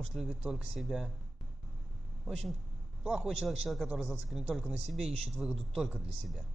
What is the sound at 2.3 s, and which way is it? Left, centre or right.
Speech, centre.